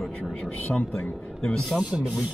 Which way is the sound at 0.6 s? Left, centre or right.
Left.